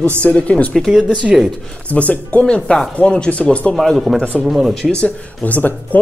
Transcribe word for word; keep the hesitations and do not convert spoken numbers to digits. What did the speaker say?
Do C D Q News, porque é desse jeito. Se você comentar qual notícia gostou mais ou comentar sobre uma notícia, você está